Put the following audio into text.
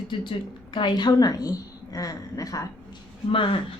จุดๆไกลเท่าไหนนะคะ มา